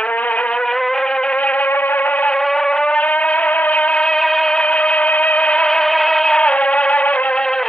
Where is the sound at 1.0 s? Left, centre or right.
Left.